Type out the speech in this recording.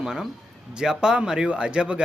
మనం జప మరియు అజప.